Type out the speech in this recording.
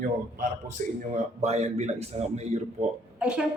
Para po sa inyong bayan bilang isang mayor po? Ay, syempre.